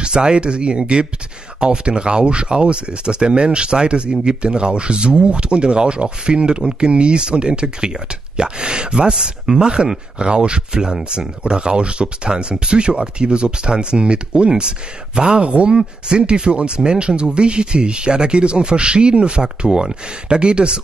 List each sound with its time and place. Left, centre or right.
0.0 s speech: right
9.1 s speech: centre
15.4 s speech: right